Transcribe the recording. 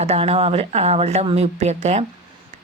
അതാണ് അവളുടെ ഉമ്മയും ഉപ്പയൊക്കെ.